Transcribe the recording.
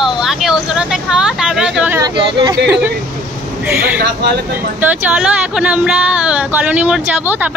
আগে ওজোরাতে খাওয়া, তারপরে তোমাকে। তো চলো এখন আমরা কলোনি মোড় যাবো, তারপর।